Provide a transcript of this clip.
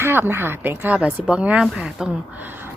คราบนะคะ เป็นคราบแบบสิบ่งามค่ะ ต้อง